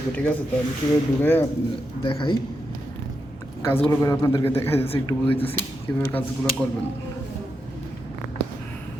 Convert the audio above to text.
ঠিক আছে? তো আমি কীভাবে ঢুকাই দেখাই, কাজগুলো করে আপনাদেরকে দেখাই যাচ্ছি, একটু বুঝাইতেছি কীভাবে কাজগুলো করবেন।